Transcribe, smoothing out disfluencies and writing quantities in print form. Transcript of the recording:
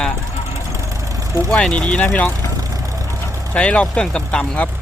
ปลูกอ้อยนี่ดีนะพี่น้อง ใช้รอบเครื่องต่ำๆครับ